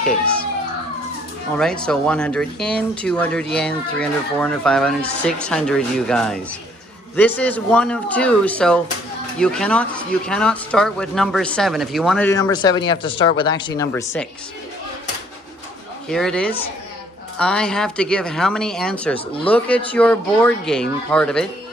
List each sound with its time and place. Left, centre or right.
0.0 s speech: centre
1.5 s speech: centre
16.1 s speech: centre